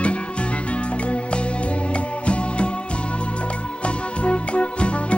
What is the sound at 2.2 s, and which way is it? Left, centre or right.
Music, left.